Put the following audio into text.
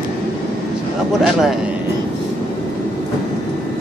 Singapore Airlines.